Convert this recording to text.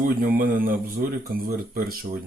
Сьогодні у мене на обзорі конверт першого.